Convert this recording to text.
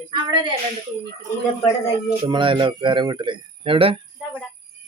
അവിടെ ഒരു ഇല ഉണ്ട് തൂങ്ങിയിട്ട്. നമ്മളെ അയൽവക്കക്കാരെ വീട്ടില് എവിടെ? ഇതവിടെ.